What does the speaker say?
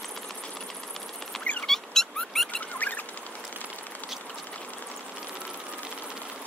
(no speech)